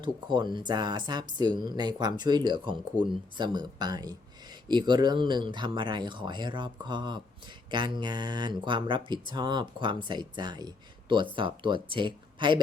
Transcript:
ทุกคนจะซาบซึ้งในความช่วยเหลือของคุณเสมอไป อีกเรื่องหนึ่งทำอะไรขอให้รอบคอบ การงานความรับผิดชอบ ความใส่ใจ ตรวจสอบตรวจเช็คไพ่